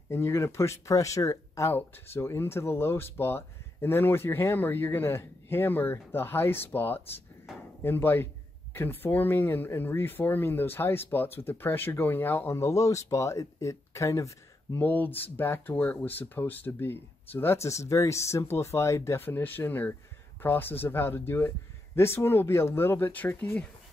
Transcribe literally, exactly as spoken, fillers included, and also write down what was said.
And you're gonna push pressure out, so into the low spot. And then with your hammer, you're gonna hammer the high spots. And by conforming and, and reforming those high spots with the pressure going out on the low spot, it, it kind of molds back to where it was supposed to be. So that's a very simplified definition or process of how to do it. This one will be a little bit tricky.